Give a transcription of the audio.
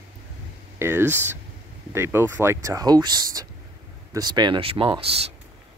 is they both like to host the Spanish moss.